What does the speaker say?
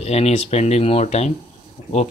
Any spending more time.